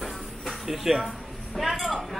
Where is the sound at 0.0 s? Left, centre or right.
Centre.